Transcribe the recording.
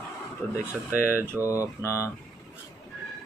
तो देख सकते हैं जो अपना।